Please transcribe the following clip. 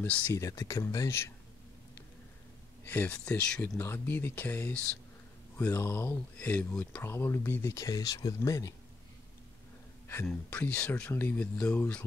A seat at the convention. If this should not be the case with all, it would probably be the case with many, and pretty certainly with those.